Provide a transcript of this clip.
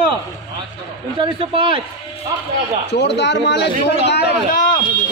3905। जोरदार माल है, जोरदार एकदम।